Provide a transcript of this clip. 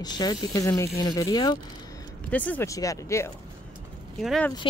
I should, because I'm making a video. This is what you got to do. You want to have a